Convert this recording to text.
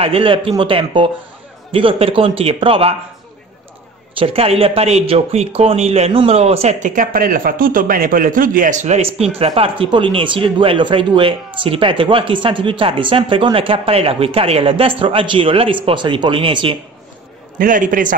Del primo tempo Vigor Perconti che prova a cercare il pareggio qui con il numero 7 Capparella, fa tutto bene, poi il tiro di destro, la respinta da parte Polinesi, il duello fra i due si ripete qualche istante più tardi sempre con Capparella qui carica il destro a giro, la risposta di Polinesi. Nella ripresa